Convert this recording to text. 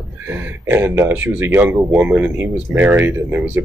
And she was a younger woman, and he was married, and there was a